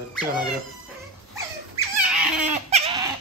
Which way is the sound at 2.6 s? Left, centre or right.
Centre.